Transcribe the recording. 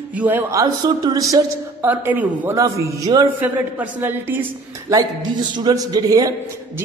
You have also to research on any one of your favorite personalities like these students did here.